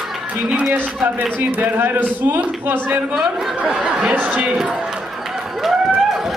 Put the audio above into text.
Գինին ես չթափեցի, տէր հայրը սուտ խօսեր կոր, ես չէի։